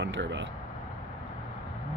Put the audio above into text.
Turbo.